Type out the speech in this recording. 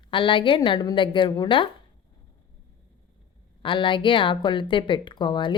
అలాగే నడుము దగ్గర కూడా అలాగే ఆ కొలతే పెట్టుకోవాలి.